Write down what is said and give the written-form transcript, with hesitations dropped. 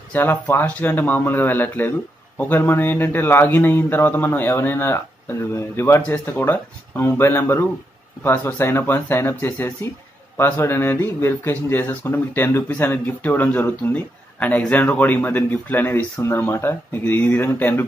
చాలా ఫాస్ట్గా అంటే మామూలుగా వెళ్ళట్లేదు. ఒకవేళ మనం ఏంటంటే లాగిన్ అయిన తర్వాత మనం ఎవరైనా రివార్డ్ చేస్తే కూడా మన mobile number, password sign up చేసేసి పాస్వర్డ్ అనేది వెరిఫికేషన్ చేసేసుకుంటే మీకు 10 రూపీస్ అనేది గిఫ్ట్ ఇవ్వడం జరుగుతుంది. అండ్ ఎగ్జాండర్ కూడా ఈ మధ్యన గిఫ్ట్లు అనేవి ఇస్తుంది అనమాట. మీకు ఈ విధంగా 10